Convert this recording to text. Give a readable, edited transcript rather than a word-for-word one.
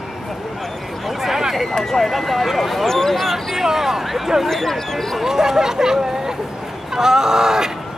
好想鏡頭過嚟得㗎，呢頭啲喎。唉。